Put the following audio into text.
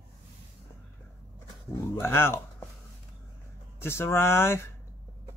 Wow. Just arrived.